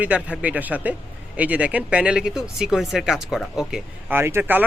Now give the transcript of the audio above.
চুড়িদার থাকবে এটার সাথে। এই যে দেখেন প্যানেলে কিন্তু সিকোয়েন্সের কাজ করা। ওকে, আর এটার কালার।